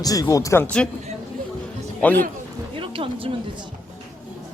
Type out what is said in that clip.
이거 어떻게 앉지? 아니. 이렇게 앉으면 되지.